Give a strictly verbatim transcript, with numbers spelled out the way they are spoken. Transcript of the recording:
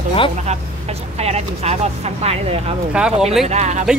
ครับ นะครับถ้าใครอยากได้สินค้าก็ข้างใต้ได้เลยครับผม ครับผมลิงก์ ครับ และ